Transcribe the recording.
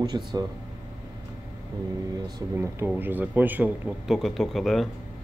Учится, и особенно кто уже закончил, вот только-только, да.